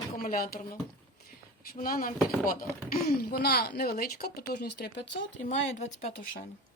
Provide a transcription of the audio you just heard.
Акумуляторну, щоб вона нам підходила. Вона невеличка, потужність 3500 і має 25 шину.